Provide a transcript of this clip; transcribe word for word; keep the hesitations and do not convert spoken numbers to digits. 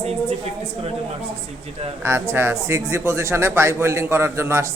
Six জি practice করার জন্য আসছি, সিক্স জিটা। আচ্ছা, সিক্স জি পজিশনে পাইপ ওয়েল্ডিং করার জন্য আসছে।